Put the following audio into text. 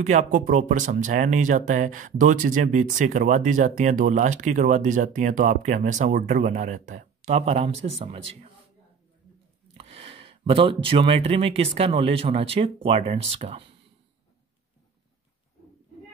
क्योंकि आपको प्रॉपर समझाया नहीं जाता है, दो चीज़ें बीच से करवा दी जाती हैं, दो लास्ट की करवा दी जाती हैं, तो आपके हमेशा वो डर बना रहता है। तो आप आराम से समझिए। बताओ ज्योमेट्री में किसका नॉलेज होना चाहिए? क्वाड्रेंट्स का।